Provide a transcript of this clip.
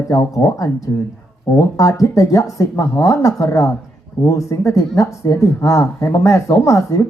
เจ้าขออัญเชิญ องค์อาทิตยสิทธิมหานคราช ผู้สิงสถิตณเสียงที่5แห่งพระแม่โสมาศรีวิ